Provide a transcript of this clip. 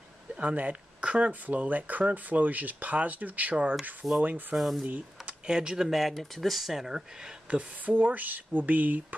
On that current flow. That current flow is just positive charge flowing from the edge of the magnet to the center. The force will be